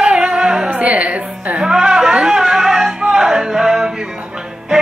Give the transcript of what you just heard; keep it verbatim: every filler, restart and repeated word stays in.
Yes. Uh. I love you.